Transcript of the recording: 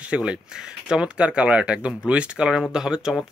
সেগুলোই। চমৎকার কালার, এটা একদম ব্লুইস্ট কালারের মধ্যে হবে, চমৎকার।